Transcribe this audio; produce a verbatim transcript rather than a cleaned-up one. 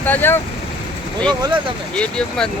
જાઓ. બોલો બોલો તમે. યુટ્યુબમાં.